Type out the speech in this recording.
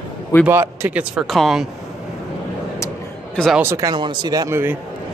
We bought tickets for Kong because I also kind of want to see that movie.